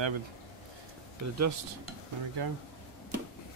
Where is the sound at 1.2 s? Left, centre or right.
Right.